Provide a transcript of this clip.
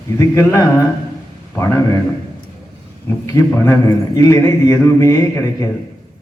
இதுக்கெல்லாம் பணம் வேணும், முக்கிய பணம் வேணும். இல்லைன்னா இது எதுவுமே கிடைக்காது.